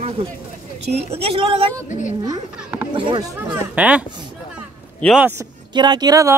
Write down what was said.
Ji, oke seluruh kan? Eh? Yo kira-kira toh.